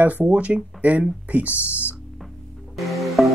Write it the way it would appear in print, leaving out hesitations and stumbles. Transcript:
Guys for watching and peace.